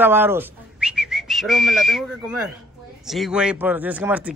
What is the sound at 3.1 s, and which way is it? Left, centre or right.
Speech, centre.